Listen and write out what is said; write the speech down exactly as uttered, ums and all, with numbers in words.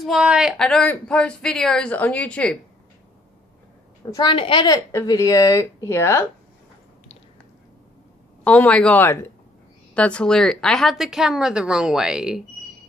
Why I don't post videos on YouTube. I'm trying to edit a video here. Oh my god. That's hilarious. I had the camera the wrong way.